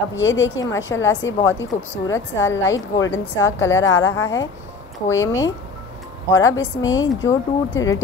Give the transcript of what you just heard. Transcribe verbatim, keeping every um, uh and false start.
अब ये देखिए माशाल्लाह से बहुत ही खूबसूरत सा लाइट गोल्डन सा कलर आ रहा है खोए में। और अब इसमें जो टू।